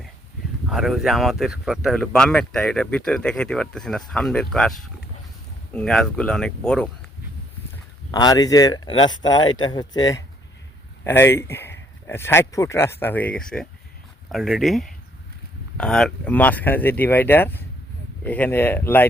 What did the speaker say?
আর ওই যে আমাদের প্লটটা হলো বামেরটা, এটা ভিতরে দেখাইতে পারতেছি না, সামনের গাছগুলো অনেক বড়। আর এই যে রাস্তা, এটা হচ্ছে এই 60 ফুট রাস্তা হয়ে গেছে অলরেডি। আর মাঝখানে যে ডিভাইডার, এখানে লাইট।